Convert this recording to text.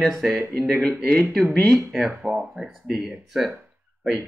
A integral a to b f of x dx.